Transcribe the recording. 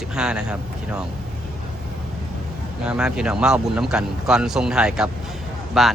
15 นะครับ พี่น้อง มามาพี่น้องมาเอาบุญน้ำกันก่อนส่งถ่ายกับ บ้าน